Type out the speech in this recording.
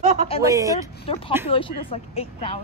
And like their population is like 8,000.